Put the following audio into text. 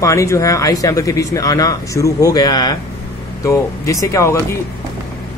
पानी जो है आइस चैम्बर के बीच में आना शुरू हो गया है। तो जिससे क्या होगा कि।